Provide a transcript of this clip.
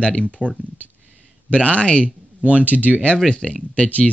That important. But I want to do everything that Jesus